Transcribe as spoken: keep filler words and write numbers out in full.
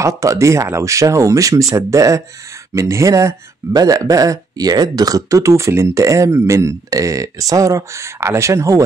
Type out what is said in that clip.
حاطه ايديها على وشها ومش مصدقه. من هنا بدأ بقى يعد خطته في الانتقام من سارة، علشان هو.